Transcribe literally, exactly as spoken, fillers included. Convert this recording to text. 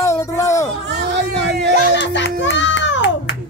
Del otro lado. ¡Ay, ¡Ya lo sacó!